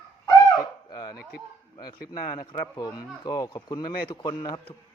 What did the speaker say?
ถ่ายคลิปในคลิปหน้านะครับผมก็ขอบคุณแม่ๆทุกคนนะครับทุก